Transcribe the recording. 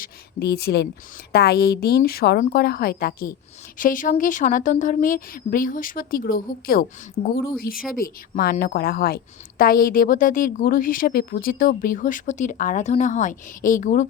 দিয়েছিলেন, তাই এই দিন স্মরণ করা হয় তাকে। সেই সঙ্গে সনাতন ধর্মের বৃহস্পতি গ্রহকেও গুরু হিসাবে মান্য করা হয়। তাই এই দেবতাদের গুরু হিসাবে পূজিত বৃহস্পতির আরাধনা হয় এই গুরু।